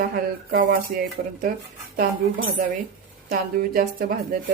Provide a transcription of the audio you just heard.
हलका वास येईपर्यंत तांदूळ भाजावे. तांदूळ जास्त भाजले तर.